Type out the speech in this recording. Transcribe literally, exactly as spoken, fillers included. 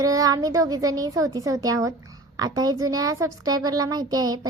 तर आम्ही दोघीजणी सवती सवती आहोत. आता हे जुन्या सबस्क्रायबरला माहिती आहे, पण.